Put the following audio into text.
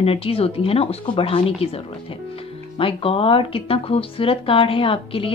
Energies होती हैं ना, उसको बढ़ाने की ज़रूरत है। My God, कितना खूबसूरत कार्ड है आपके लिए।